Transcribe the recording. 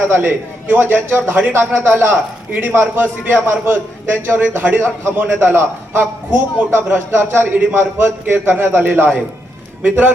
आले किंवा ज्यांच्यावर धाडी टाकण्यात आला ईडी मार्फत, सीबीआय मार्फत, त्यांच्यावर धाडी थांबवण्यात आला. हा खूप मोठा भ्रष्टाचार ईडी मार्फत करण्यात आलेला आहे. मित्रांनो.